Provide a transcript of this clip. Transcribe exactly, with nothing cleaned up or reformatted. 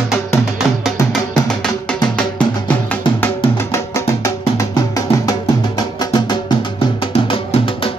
(no speech)